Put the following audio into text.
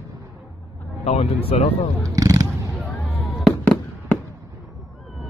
That one didn't set up though.